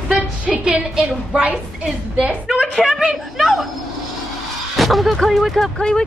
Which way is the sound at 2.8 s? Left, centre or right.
Centre.